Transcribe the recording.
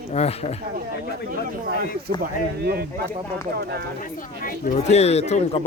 อยู่ที่ทุ่งกระ